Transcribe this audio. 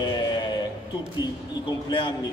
Tutti i compleanni.